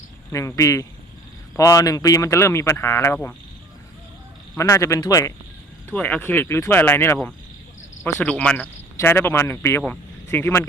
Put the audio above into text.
1 ปี พอ1 ปีมันจะเริ่มมีปัญหาแล้วครับผม มันน่าจะเป็นถ้วยอะคริลิกหรือถ้วยอะไรนี่แหละผม วัสดุมันใช้ได้ประมาณ1 ปีครับผม สิ่งที่มัน